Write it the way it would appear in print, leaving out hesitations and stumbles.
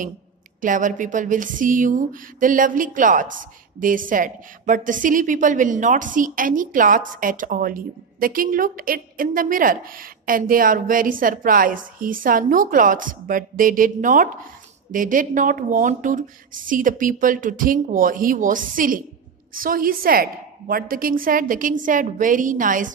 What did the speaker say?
Clever people will see you the lovely clothes, they said, but the silly people will not see any clothes at all you. The king looked it in the mirror and they are very surprised. He saw no clothes, but they did not want to see the people to think he was silly. So he said, what the king said? The king said, very nice.